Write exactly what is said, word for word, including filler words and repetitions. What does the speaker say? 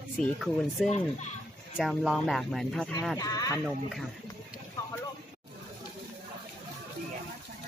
ศรีคูณซึ่ง จำลองแบบเหมือนพระธาตุพนมค่ะ